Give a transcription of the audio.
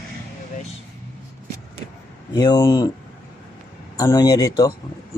Guys. Yung ano niya dito,